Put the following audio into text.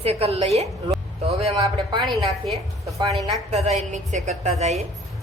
કરી લઈએ. તો હવે એમાં આપણે પાણી નાખીએ. તો પાણી નાખતા જઈએ, મિક્સે કરતા જઈએ.